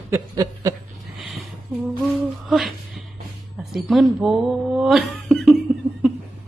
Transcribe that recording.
โอ้ย สิมึนโพด